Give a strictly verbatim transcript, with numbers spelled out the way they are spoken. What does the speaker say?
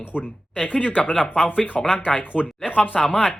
คุณ แต่ขึ้นอยู่กับระดับความฟิตของร่างกายคุณ และความสามารถ